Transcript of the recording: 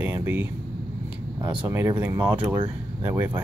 A and B. So I made everything modular. That way if I